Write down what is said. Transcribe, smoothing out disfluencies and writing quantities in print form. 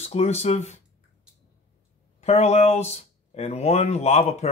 Exclusive parallels and one lava.